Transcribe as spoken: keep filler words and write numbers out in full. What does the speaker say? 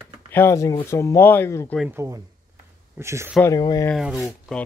housing what's on my little green prawn, which is floating around, oh god.